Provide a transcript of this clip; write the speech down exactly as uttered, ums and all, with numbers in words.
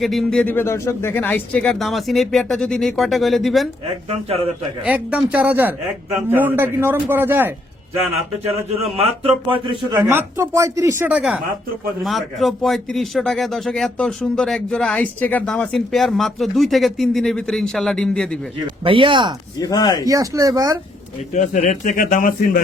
ডিম দিয়ে দিবে। দর্শক দেখেন, আইস চেকার দামাসিন এই পেয়ারটা যদি নেই কয়টা গেলে দিবেন? একদম চার হাজার টাকা। একদম চার হাজার। একদম চার হাজার। মনটা কি নরম করা যায়? যান, আপনি চ্যানেলের জন্য মাত্র পঁয়ত্রিশশো টাকা। মাত্র পঁয়ত্রিশশো টাকা। মাত্র পঁয়ত্রিশশো। মাত্র পঁয়ত্রিশশো টাকায় দর্শক এত সুন্দর এক জোড়া আইস চেকার দামাসিন পেয়ার মাত্র দুই থেকে তিন দিনের ভিতরে ইনশাল্লাহ ডিম দিয়ে দিবে। জি। ভাইয়া। জি ভাই। কি আসলো এবার? এটা হচ্ছে রেড চেকার দামাসিন ভাই।